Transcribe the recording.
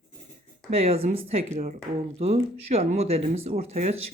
Beyazımız tekrar oldu. Şu an modelimiz ortaya çıktı.